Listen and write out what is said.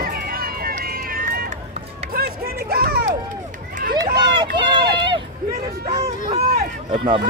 Push, Kenny, go! Go, push! Finish strong, push! That's not.